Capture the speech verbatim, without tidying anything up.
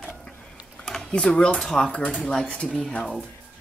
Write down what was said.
He's a real talker. He likes to be held.